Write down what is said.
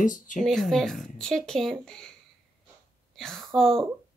Chicken. Chicken.